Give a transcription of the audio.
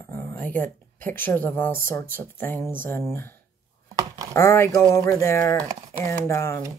I get pictures of all sorts of things, and or I go over there and